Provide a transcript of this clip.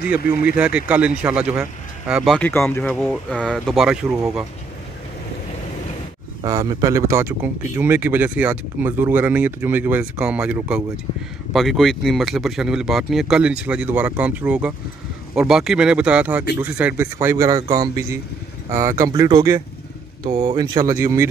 जी अभी उम्मीद है कि कल इंशाल्लाह जो है बाकी काम जो है वो दोबारा शुरू होगा। मैं पहले बता चुका हूँ कि जुम्मे की वजह से आज मज़दूर वगैरह नहीं है, तो जुम्मे की वजह से काम आज रुका हुआ है जी। बाकी कोई इतनी मसले परेशानी वाली बात नहीं है। कल इंशाल्लाह जी दोबारा काम शुरू होगा। और बाकी मैंने बताया था कि दूसरी साइड पे सफाई वगैरह का काम भी जी कंप्लीट हो गया, तो इंशाल्लाह जी उम्मीद।